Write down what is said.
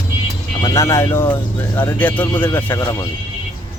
আমার নানা হইলো আরে দিয়ে তরমুজের ব্যবসা করা মানুষ।